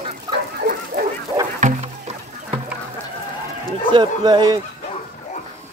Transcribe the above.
What's up, Lion?